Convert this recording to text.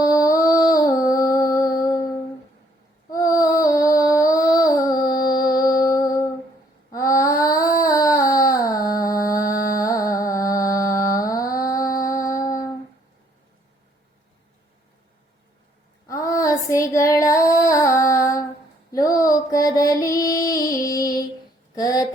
ಓ, ಆ. ಆಸೆಗಳ ಲೋಕದಲ್ಲಿ.